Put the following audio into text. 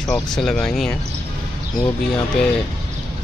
शौक से लगाई हैं, वो भी यहाँ पे।